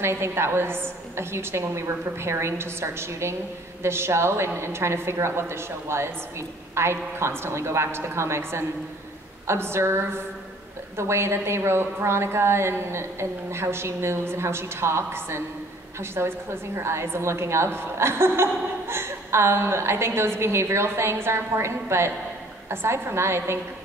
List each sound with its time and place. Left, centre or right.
0.0 s a woman's voice: right